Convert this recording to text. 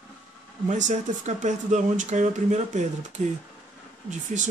O mais certo é ficar perto da onde caiu a primeira pedra, porque difícil.